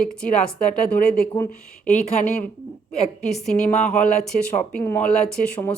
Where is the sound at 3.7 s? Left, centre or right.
Left.